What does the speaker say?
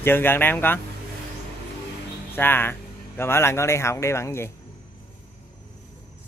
Trường gần đây không con? Xa à? Rồi mỗi lần con đi học đi bằng cái gì?